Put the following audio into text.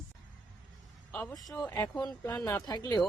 অবশ্য এখন প্ল্যান না থাকলেও।